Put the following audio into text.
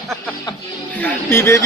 PBB.